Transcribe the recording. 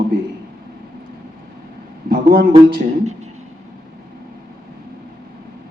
হবে। ভগবান বলছেন।